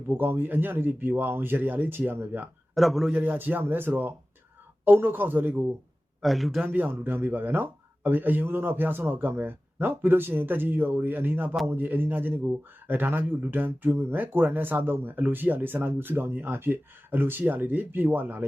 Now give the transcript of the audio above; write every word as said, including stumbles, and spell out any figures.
ပိုကောင်းပြီးအညံ့လေးတွေပြေသွားအောင်ယတြာလေးချေရမယ်ဗျ။အဲ့တော့ဘယ်လိုယတြာချေရမလဲဆိုတော့အုန်းနို့ခေါက်ဆွဲလေးကိုအဲလှူဒါန်းပြအောင်လှူဒါန်းပေးပါဗျာနော်။အရင်ဦးဆုံးတော့ဘုရားဆွမ်းတော်ကပ်မယ်နော်ပြီးလို့ရှိရင်သက်ကြီးရွယ်အိုတွေအနီးနားပတ်ဝန်းကျင်အနီးနားချင်းတွေကိုအဲဒါနပြုလှူဒါန်းကျွေးမိမယ်ကိုယ်တိုင်လည်းစားသုံးမယ်အလိုရှိရာလေးဆန္ဒပြုဆုတောင်းခြင်းအားဖြင့်အလိုရှိရာလေးတွေပြည့်ဝလာလိမ့်။